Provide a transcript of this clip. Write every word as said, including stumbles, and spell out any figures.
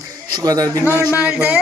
Şu kadar bilmem şunu Normalde yaparım.